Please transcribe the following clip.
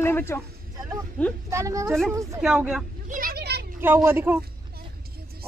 चले बच्चों, चले। क्या हो गया, क्या हुआ दिखाओ।